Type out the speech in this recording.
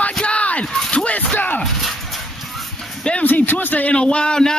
My God! Twista! They haven't seen Twista in a while now.